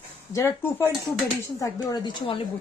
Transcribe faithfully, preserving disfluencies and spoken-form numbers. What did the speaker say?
যারা two point two variation থাকবে, ওরা দিচ্ছে অনলি।